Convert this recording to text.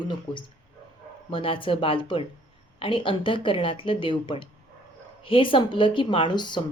नकोस. मनाचं बालपण आणि अंतःकरणातलं देवपण हे संपलं की माणूस संपतो.